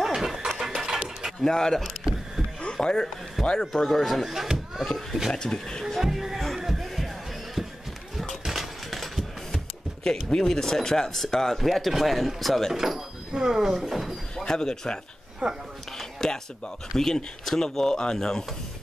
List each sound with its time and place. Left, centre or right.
0.0 s a sound: centre
1.4 s speech: centre
1.8 s vehicle: centre
2.6 s a sound: centre
3.5 s speech: centre
5.3 s speech: centre
5.9 s speech: centre
6.6 s music: centre
7.6 s a sound: centre
10.0 s speech: centre
12.7 s speech: centre
14.3 s speech: centre
15.4 s speech: right
16.0 s speech: centre